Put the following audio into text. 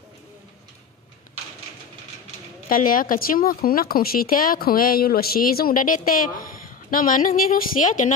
Kav liam, kav tsij muag khoom noj khoom siv thiab khoom yus luam siv xwb mus da dej tej no mas neeg niaj hnub siv cov no.